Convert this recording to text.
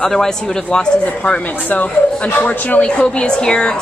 Otherwise, he would have lost his apartment. So unfortunately, Kobe is here.